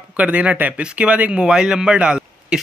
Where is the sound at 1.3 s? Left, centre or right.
Centre.